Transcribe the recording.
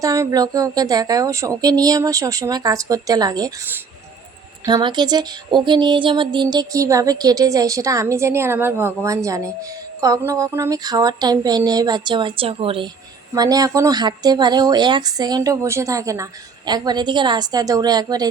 তো আমি ব্লকে ওকে দেখাই, ওকে নিয়ে আমার সবসময় কাজ করতে লাগে। আমাকে যে ওকে নিয়ে যে আমার দিনটা কীভাবে কেটে যায় সেটা আমি জানি আর আমার ভগবান জানে। কখনো কখনো আমি খাওয়ার টাইম পাই না এই বাচ্চা বাচ্চা করে, মানে এখনও হাঁটতে পারে, ও এক সেকেন্ডও বসে থাকে না। একবার এদিকে রাস্তায় দৌড়ে, একবার।